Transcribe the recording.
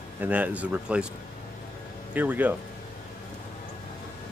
And that is a replacement. Here we go.